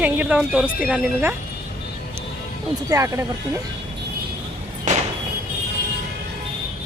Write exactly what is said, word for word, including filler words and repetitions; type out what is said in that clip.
ಹೆಂಗಿರ್ತಾವ ಅಂತ ತೋರಿಸ್ತೀನಿ ನಾನು ನಿಮ್ಗೆ. ಒಂದ್ಸತಿ ಆ ಕಡೆ ಬರ್ತೀನಿ.